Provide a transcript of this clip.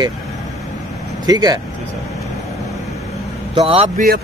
ठीक है। जी सर। तो आप भी।